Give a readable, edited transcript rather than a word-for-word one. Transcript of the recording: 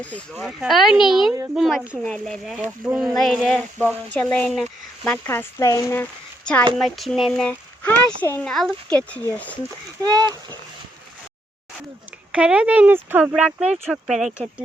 Örneğin bu makineleri, bunları, bohçalarını, makaslarını, çay makineni, her şeyini alıp götürüyorsun. Ve Karadeniz toprakları çok bereketli.